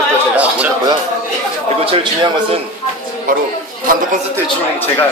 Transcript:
또 제가 모셨고요. 그리고 제일 중요한 것은 바로 단독 콘서트의 주인공 제가.